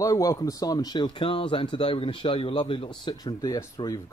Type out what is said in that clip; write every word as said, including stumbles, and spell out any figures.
Hello, welcome to Simon Shield Cars, and today we're going to show you a lovely little Citroen D S three we've